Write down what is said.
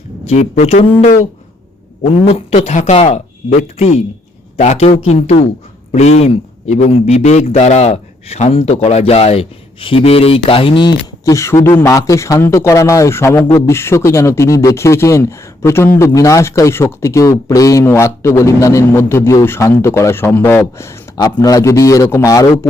যে প্রচণ্ড উন্মত্ত থাকা ব্যক্তি, তাকেও কিন্তু প্রেম এবং বিবেক দ্বারা শান্ত করা যায়। শিবের এই কাহিনী যে শুধু মাকে শান্ত করা নয়, সমগ্র বিশ্বকে যেন তিনি দেখিয়েছেন প্রচণ্ড বিনাশকারী শক্তিকেও প্রেম ও আত্মবলিদানের মধ্য দিয়েও শান্ত করা সম্ভব। আপনারা যদি এরকম আরও